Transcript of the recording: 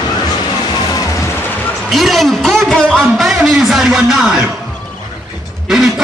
Ile nguvu ambayo nilizaliwa nayo ilikuwa.